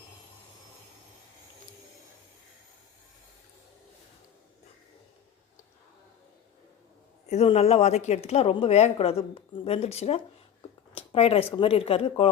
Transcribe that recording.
இதுவும் நல்லா வதக்கி எடுத்துக்கலாம். ரொம்ப வேகக்கூடாது, வெந்துடுச்சுன்னா ஃப்ரைட் ரைஸ்க்கு மாதிரி இருக்காது.